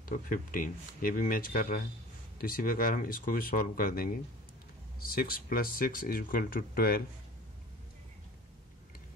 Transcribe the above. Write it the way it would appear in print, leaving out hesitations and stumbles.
तो 15, ये भी मैच कर रहा है। तो इसी प्रकार हम इसको भी सॉल्व कर देंगे। 6 + 6 = 12।